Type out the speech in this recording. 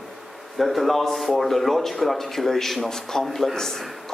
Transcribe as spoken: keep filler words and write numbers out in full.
That allows for the logical articulation of complex